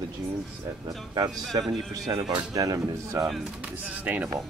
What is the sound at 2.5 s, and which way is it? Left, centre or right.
Speech, right.